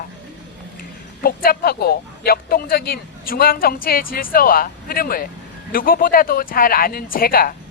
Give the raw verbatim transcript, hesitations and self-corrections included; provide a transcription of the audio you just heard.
복잡하고 역동적인 중앙정치의 질서와 흐름을 누구보다도 잘 아는 제가.